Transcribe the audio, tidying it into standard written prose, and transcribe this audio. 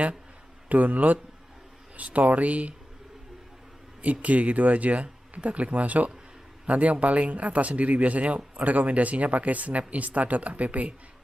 Download story IG gitu aja. Kita klik masuk. Nanti yang paling atas sendiri biasanya rekomendasinya pakai snapinsta.app.